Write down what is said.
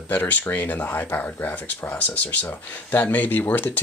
Better screen and the high-powered graphics processor. So that may be worth it to